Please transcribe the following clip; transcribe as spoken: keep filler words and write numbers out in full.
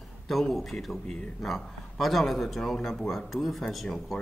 သုံးကိုအဖြေထုတ်ပြီးတယ်နော်။ဘာကြောင့်လဲဆိုတော့ကျွန်တော်တို့လှမ်းပို့တာ do if function ကိုခေါ်။